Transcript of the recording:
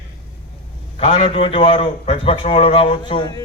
కానటువంటి వారు ప్రతిపక్షం వాళ్ళు కావచ్చు.